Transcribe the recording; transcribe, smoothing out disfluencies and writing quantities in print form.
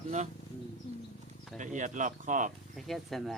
เนาะ ละเอียดรอบคอบ ก็เฮ็ดซั่นล่ะ.